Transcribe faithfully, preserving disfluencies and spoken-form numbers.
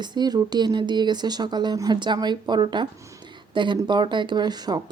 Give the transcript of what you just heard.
রুটি এনে দিয়ে গেছে সকালে আমার জামাই, পরোটা। দেখেন পরোটা একেবারে শক্ত।